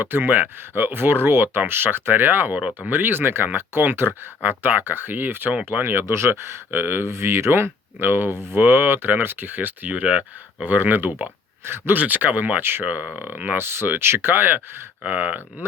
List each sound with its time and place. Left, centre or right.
0.0 s speech: right
2.6 s speech: right
2.9 s speech: right
6.7 s speech: right
7.1 s speech: right
11.9 s speech: right
13.6 s speech: right
15.0 s speech: right